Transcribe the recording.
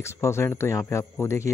6%। तो यहाँ पे आपको देखिए।